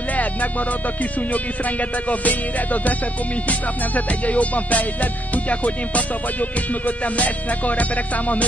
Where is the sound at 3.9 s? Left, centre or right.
Left.